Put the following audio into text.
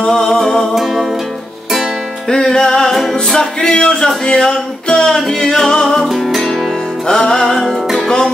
Lanzas criollas de antaño, a tu